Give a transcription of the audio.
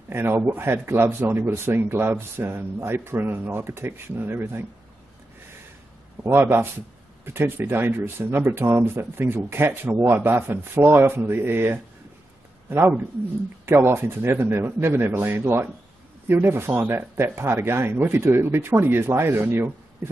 And I had gloves on. You would have seen gloves and apron and eye protection and everything. Wire buffs are potentially dangerous, and a number of times that things will catch in a wire buff and fly off into the air, and I would go off into Never Never Land, like you'll never find that part again. Well, if you do, it'll be 20 years later, and you